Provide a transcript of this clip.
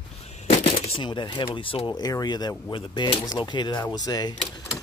As you seen with that heavily soiled area that where the bed was located, I would say.